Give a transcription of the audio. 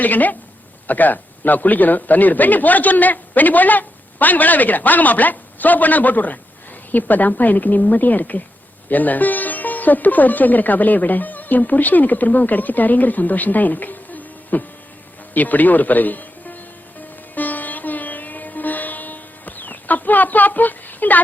கண்ணு. அக்கா, நான் குளிக்கணும், தண்ணி எடுத்து. வெண்ணி போட சொன்னேன், வெண்ணி போடல. வாங்க, விழா வைக்கிறேன். வாங்க மாப்பிள, சோப்பு பண்ணாலும் போட்டு விடுறேன். இப்பதான்ப்பா எனக்கு நிம்மதியா இருக்கு. என்ன? சொத்து போயிடுச்சேங்கிற கவலையை விட என் புருஷன் எனக்கு திரும்பவும் கிடைச்சிட்டாரேங்கிற சந்தோஷம் தான் எனக்கு. இப்படியும் ஒரு பிறவி. அப்போ அப்போ அப்போ இந்த.